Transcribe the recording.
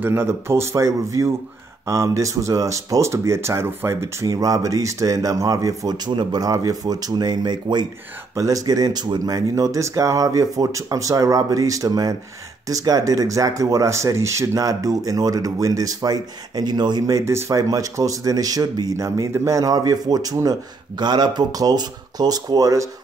Another post-fight review. This was supposed to be a title fight between Robert Easter and Javier Fortuna, but Javier Fortuna ain't make weight. But let's get into it, man. You know, this guy, Robert Easter, man. This guy did exactly what I said he should not do in order to win this fight. And, you know, he made this fight much closer than it should be. You know what I mean? The man, Javier Fortuna, got up in close quarters.